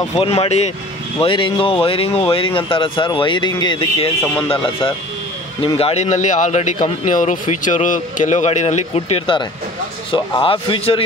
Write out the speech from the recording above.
Phone ಮಾಡಿ wiring wiring wiring ಅಂತಾರೆ sir. ವೈರಿಂಗ್ಗೆ ಇದಕ್ಕೆ ಏನು ಸಂಬಂಧ ಇಲ್ಲ ಸರ್. ನಿಮ್ಮ ಗಾಡಿನಲ್ಲಿ ಆಲ್ರೆಡಿ ಕಂಪ್ನಿಯವರು ಫೀಚರು ಕೆಲವು ಗಾಡಿನಲ್ಲಿ ಕೊಟ್ಟಿರ್ತಾರೆ. ಸೊ ಆ ಫ್ಯೂಚರ್ಗೆ.